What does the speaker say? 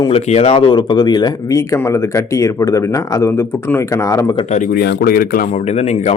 உங்களுக்கு ஏதாவது ஒரு பகுதியில் வீக்கம் அல்லது கட்டி ஏற்படுது அப்படின்னா அது வந்து புற்றுநோய்க்கான ஆரம்ப கட்ட அறிகுறியாக கூட இருக்கலாம் அப்படின்னு நீங்கள்.